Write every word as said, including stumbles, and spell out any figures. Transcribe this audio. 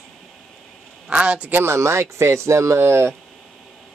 I have to get my mic fixed. Um, uh.